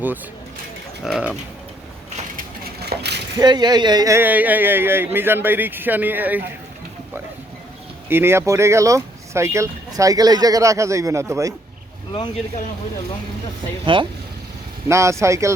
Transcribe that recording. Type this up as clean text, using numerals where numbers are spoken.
এই এই এই এই এই এই এই এই মিজান ভাই রিক্সা নিয়ে ইনিয়া পড়ে গেল। সাইকেল সাইকেল এই জায়গায় রাখা যাইবে না তো ভাই। লঙ্গির কারণে হইলো, লঙ্গি। হ্যাঁ না, সাইকেল।